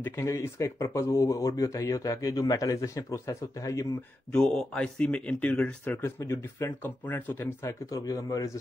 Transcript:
देखेंगे इसका एक पर्पज़ वो और भी होता है, ये होता है कि जो मेटलाइजेशन प्रोसेस होता है, ये जो आईसी में इंटीग्रेटेड सर्किट्स में जो डिफरेंट कंपोनेंट्स होते हैं, मिसाल के तौर पर जो हमारे।